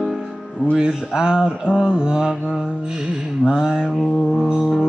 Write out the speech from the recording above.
Without a love of my own.